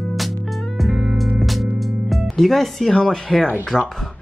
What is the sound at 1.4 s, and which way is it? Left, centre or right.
Music, centre.